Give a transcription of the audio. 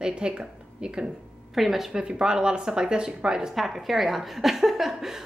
They take up, you can pretty much, if you brought a lot of stuff like this, you could probably just pack a carry-on.